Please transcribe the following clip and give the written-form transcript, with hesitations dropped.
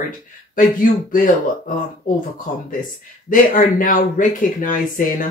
But you will overcome this. They are now recognizing.